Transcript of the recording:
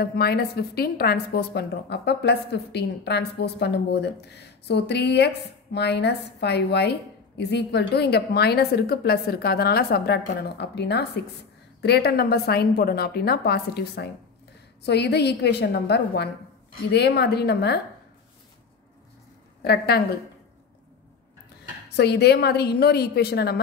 Minus 15 transpose பண்ணுறோம். அப்போ plus 15 transpose பண்ணும்போது, so 3x minus 5y is equal to, இங்கே மைனஸ் இருக்குது, ப்ளஸ் இருக்குது, அதனால் சப்ராக்ட் பண்ணணும். அப்படின்னா 6. Greater number sign போடணும், அப்படின்னா positive sign. So இது ஈக்குவேஷன் நம்பர் 1. இதே மாதிரி நம்ம ரெக்டாங்கிள், ஸோ இதே மாதிரி இன்னொரு ஈக்குவேஷனை நம்ம